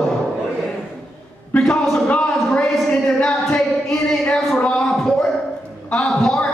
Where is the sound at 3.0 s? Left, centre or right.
Centre.